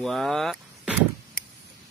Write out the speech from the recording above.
Dua.